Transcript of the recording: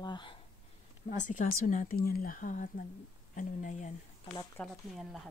Maasikaso natin yan lahat. Ano na yan. Kalat-kalat na yan lahat.